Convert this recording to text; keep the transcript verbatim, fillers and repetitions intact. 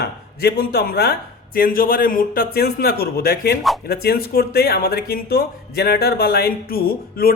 যে পর্যন্ত আমরা চেঞ্জ ওভারের মোডটা চেঞ্জ না করব। দেখেন, এটা চেঞ্জ করতেই আমাদের কিন্তু জেনারেটর বা line to load.